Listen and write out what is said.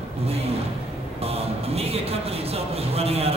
The Amiga company itself was running out of